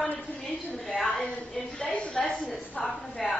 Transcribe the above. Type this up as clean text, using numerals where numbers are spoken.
Wanted to mention about, and in today's lesson it's talking about.